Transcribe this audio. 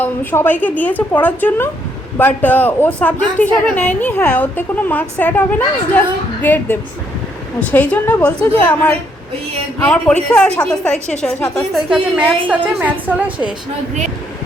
সবাইকে দিয়েছে পড়ার জন্য, but O subject হিসাবে নেয়নি। হ্যাঁ, ওতে কোনো মার্কস অ্যাড হবে না, জাস্ট গ্রেড দেবে। সেই জন্য বলছে যে আমার পরীক্ষা 27 তারিখ শেষ হয়, 27 তারিখ আছে ম্যাথস আছে, ম্যাথস হলে শেষ।